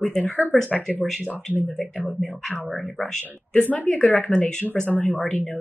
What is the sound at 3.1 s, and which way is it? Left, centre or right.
Speech, centre.